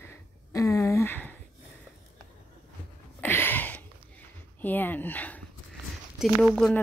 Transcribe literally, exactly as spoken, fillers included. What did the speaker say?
Uh, yan. Tindugo na.